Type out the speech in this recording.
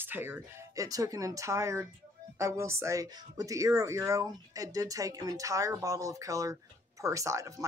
Hair. It took an entire, I will say, with the IroIro, it did take an entire bottle of color per side of my